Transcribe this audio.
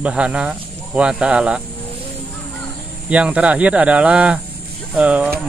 Subhanahu wa Ta'ala. Yang terakhir adalah.